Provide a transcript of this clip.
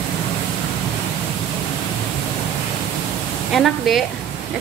Enak deh.